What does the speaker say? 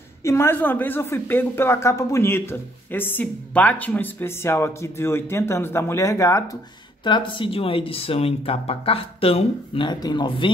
E mais uma vez eu fui pego pela capa bonita. Esse Batman especial aqui de 80 anos da Mulher Gato. Trata-se de uma edição em capa cartão, né? Tem